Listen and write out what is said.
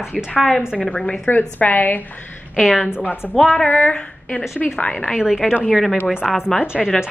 A few times. I'm gonna bring my throat spray and lots of water, and it should be fine. I don't hear it in my voice as much. I did a